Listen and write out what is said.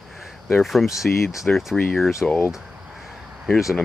They're from seeds. They're 3 years old. Here's an